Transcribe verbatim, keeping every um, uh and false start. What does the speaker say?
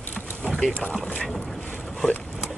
ええかな、これ。これ。